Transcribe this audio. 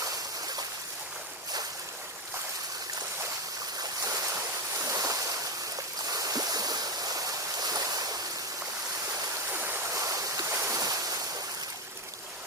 (no speech)